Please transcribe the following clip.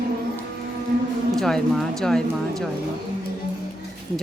জয় মা, জয় মা, জয় মা।